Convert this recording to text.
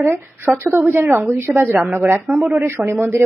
স্বচ্ছতা অভিযানের অঙ্গ হিসেবে আজ রামনগর ১ নম্বর রোডের শনি মন্দিরে।